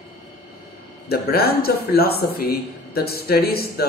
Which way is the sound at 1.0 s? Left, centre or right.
Left.